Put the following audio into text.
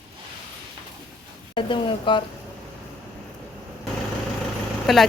இது கார். இப்போ.